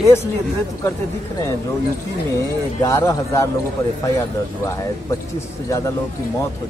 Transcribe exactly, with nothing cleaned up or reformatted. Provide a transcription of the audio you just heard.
अखिलेश नेतृत्व करते दिख रहे हैं, जो यूपी में ग्यारह हजार लोगों पर F I R दर्ज हुआ है, पच्चीस से ज्यादा लोगों की मौत हो।